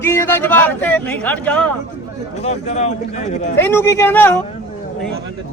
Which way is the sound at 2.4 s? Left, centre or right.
Centre.